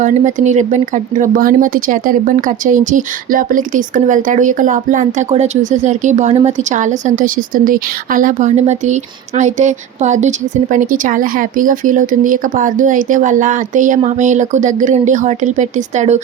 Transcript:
భానుమతిని భానుమతి చేత ribbon cut చేయించి లోపలికి తీసుకుని వెళ్తాడు. ఇక లోపల అంతా కూడా చూసేసరికి భానుమతి చాలా సంతోషిస్తుంది. అలా భానుమతి అయితే పార్థు చేసిన పనికి చాలా హ్యాపీగా ఫీల్ అవుతుంది. ఇక పార్థు అయితే వాళ్ళ అత్తయ్య మామయ్యలకు దగ్గరుండి హోటల్ పెట్టిస్తాడు.